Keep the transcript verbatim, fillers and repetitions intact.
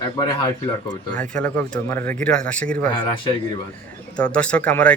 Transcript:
একবারে high filler কবুতর। High ফেলা কবুতর, মানে গিরিবাজ, রাজশাহী গিরিবাজ। হ্যাঁ, রাজশাহী গিরিবাজ। তো দর্শক, আমরা।